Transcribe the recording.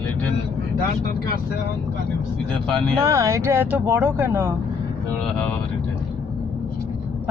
ধান টান কাটছে, এখন পানি উঠছে। এটা পানি। না, এটা এত বড় কেন? হাওর এটা।